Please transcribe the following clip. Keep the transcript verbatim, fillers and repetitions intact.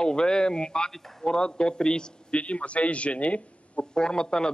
Млади хора до трийсет години, мъже и жени, под формата на